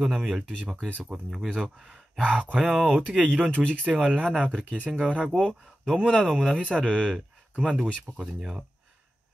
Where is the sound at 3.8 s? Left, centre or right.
Right.